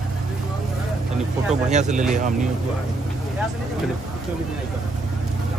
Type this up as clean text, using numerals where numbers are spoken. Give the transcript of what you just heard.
तनी फोटो बढ़िया से ले लिया हमनी। चलिए।